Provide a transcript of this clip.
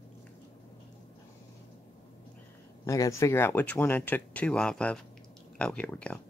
I got to figure out which one I took two off of. Oh, here we go.